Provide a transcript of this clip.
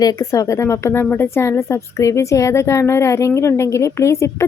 സ്വാഗതം. അപ്പോൾ നമ്മുടെ ചാനൽ സബ്സ്ക്രൈബ് ചെയ്യാതെ കാണുന്നവരാരെങ്കിലും ഉണ്ടെങ്കിൽ പ്ലീസ് ഇപ്പോൾ